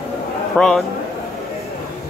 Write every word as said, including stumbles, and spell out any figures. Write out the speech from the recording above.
Prawn.